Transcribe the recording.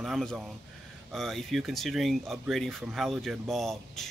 Amazon. If you're considering upgrading from halogen bulb